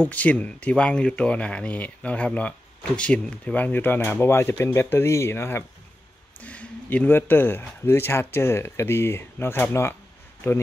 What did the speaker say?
ทุกชิ้นที่วางอยู่ต่อหน้านี้เนาะครับเนาะ ทุกชิ้นที่วางอยู่ต่อหน้า บ่ว่าจะเป็นแบตเตอรี่เนาะครับ อินเวอร์เตอร์ หรือชาร์เจอร์ก็ดีเนาะครับเนาะ ตัวนี้